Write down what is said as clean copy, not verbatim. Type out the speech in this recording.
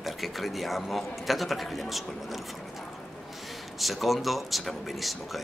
Perché crediamo, intanto perché crediamo su quel modello formativo. Secondo, sappiamo benissimo che